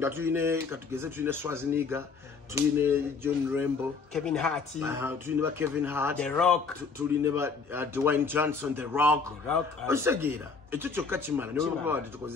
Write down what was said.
Nga tuyine, katugeze, tuyine Schwarzenegger, tuyine John Rambo, Kevin Hart. Aha, tuyine ba Kevin Hart, The Rock. Tuline ba Dwayne Johnson, The Rock. The Rock. Okitegeera, ekyo kyokka kimala. Newe tukoze.